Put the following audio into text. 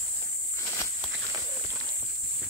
(no speech)